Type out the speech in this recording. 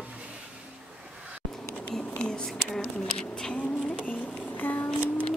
It is currently 10 a.m.